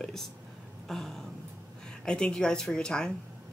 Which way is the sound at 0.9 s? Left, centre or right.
Centre.